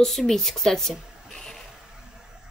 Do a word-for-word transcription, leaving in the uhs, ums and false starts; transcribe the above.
Убить, кстати.